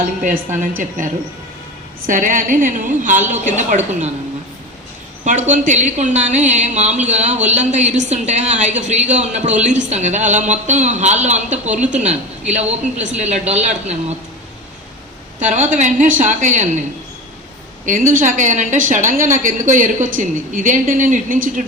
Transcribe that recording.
తాలింపు వేస్తానని చెప్పారు. సరే అని నేను హాల్లో కింద పడుకున్నాను అన్నమాట. పడుకొని తెలియకుండానే మామూలుగా ఒళ్ళంతా ఇరుస్తుంటే హాయిగా ఫ్రీగా ఉన్నప్పుడు ఒళ్ళు ఇరుస్తాం కదా, అలా మొత్తం హాల్లో అంతా పొర్లుతున్నాను. ఇలా ఓపెన్ ప్లేస్లో ఇలా డొల్లాడుతున్నాను మొత్తం. తర్వాత వెంటనే షాక్ అయ్యాను నేను. ఎందుకు షాక్ అయ్యానంటే సడన్గా నాకు ఎందుకో ఎరుకొచ్చింది, ఇదేంటి నేను ఇటు నుంచి ఇటు.